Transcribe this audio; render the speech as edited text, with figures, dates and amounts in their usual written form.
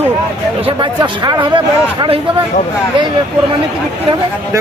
এসব বাচ্চা ষাঁড় হবে, বড় ষাঁড় হয়ে যাবে, এই কোরবানিতে বিক্রি হবে।